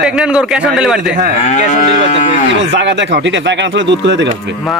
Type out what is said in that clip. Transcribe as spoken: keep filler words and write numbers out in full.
Pregnant গরু cash on ডেলিভারিতে। হ্যাঁ, cash on delivery. এবং জায়গা দেখাও, ঠিক আছে, জায়গা না থাকলে দুধ কোথায় থেকে আসবে?